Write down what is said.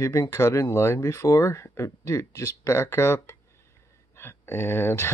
You been cut in line before? Dude, just back up. And